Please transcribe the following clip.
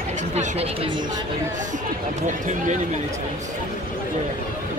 Trophy shop's down here is I've walked down many, many times. Yeah.